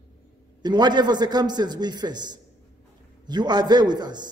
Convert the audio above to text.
In whatever circumstance we face, you are there with us.